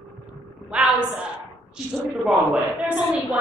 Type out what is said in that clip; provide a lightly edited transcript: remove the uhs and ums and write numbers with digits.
Wowza. She took it the wrong way. There's only one.